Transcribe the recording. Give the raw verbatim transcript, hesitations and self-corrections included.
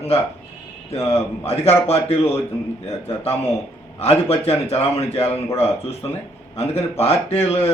అధికార పార్టీలు తాము ఆధిపత్యాన్ని చలామణి చేయాలని కూడా చూస్తున్నాయి. అందుకని పార్టీల.